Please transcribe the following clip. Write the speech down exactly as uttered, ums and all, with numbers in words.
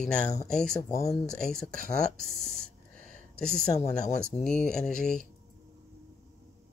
Now, Ace of Wands, Ace of Cups. This is someone that wants new energy.